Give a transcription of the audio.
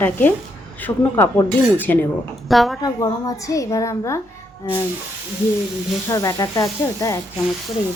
এটাকে শুকনো কাপড় দিয়ে মুছে নেব। তাওয়াটা গরম আছে, এবার আমরা যে ধোসার ব্যাটারটা আছে ওটা এক চামচ করে।